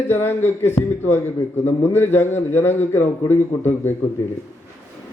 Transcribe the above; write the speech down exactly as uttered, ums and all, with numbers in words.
ಜನಾಂಗಕ್ಕೆ ಸೀಮಿತವಾಗಿರಬೇಕು, ನಮ್ಮ ಮುಂದಿನ ಜನಾಂಗ ಜನಾಂಗಕ್ಕೆ ನಾವು ಕೊಡುಗೆ ಕೊಟ್ಟು ಹೋಗಬೇಕು ಅಂತೇಳಿ.